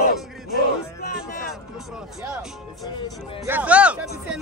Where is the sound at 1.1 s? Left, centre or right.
Left.